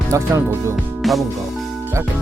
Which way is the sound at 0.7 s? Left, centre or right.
Centre.